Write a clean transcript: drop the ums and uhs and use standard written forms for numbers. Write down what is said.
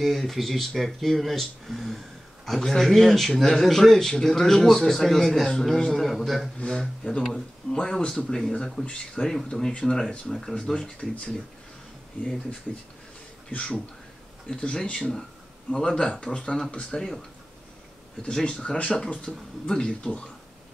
Физическая активность. А для Ну, кстати, женщин, это же любовь я хотел сказать, что состояние. Ну, да, вот да. Я думаю, мое выступление я закончу стихотворением, которое мне очень нравится. У меня как раз дочке 30 лет. Я ей, так сказать, пишу. Эта женщина молода, просто она постарела. Эта женщина хороша, просто выглядит плохо.